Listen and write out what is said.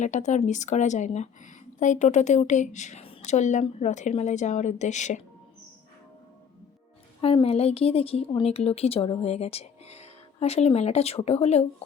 মেলাটা তো আর মিস করা যায় না, তাই টোটোতে উঠে চললাম রথের মেলায় যাওয়ার উদ্দেশ্যে। আর মেলায় গিয়ে দেখি অনেক লোকই জড়ো হয়ে গেছে। আসলে মেলাটা ছোট হলেও।